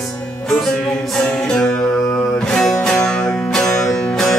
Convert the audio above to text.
Do, si, si, la, la, la, la.